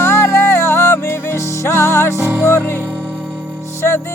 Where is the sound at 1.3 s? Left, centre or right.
Left.